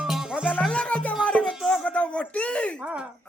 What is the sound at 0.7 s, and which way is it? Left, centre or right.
Music, left.